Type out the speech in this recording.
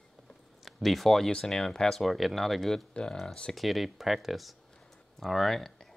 Default username and password is not a good security practice. All right.